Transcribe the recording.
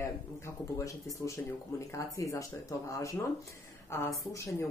Kako poboljšati slušanje u komunikaciji i zašto je to važno? A slušanje u